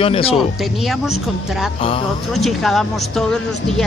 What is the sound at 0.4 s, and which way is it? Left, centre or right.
A woman's voice, centre.